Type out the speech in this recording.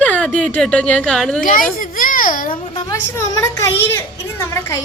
ആദ്യമായിട്ടോ ഞാൻ കാണുന്നത്. ഗൈസ്, ഇത് നമ്മുടെ കയ്യിൽ, ഇനി നമ്മുടെ കയ്യിൽ.